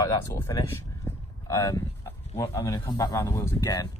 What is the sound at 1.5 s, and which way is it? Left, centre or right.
Speech, centre.